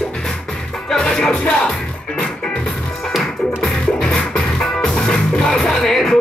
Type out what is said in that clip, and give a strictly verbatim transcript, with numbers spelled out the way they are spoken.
자, 같이 갑시다. 강산에.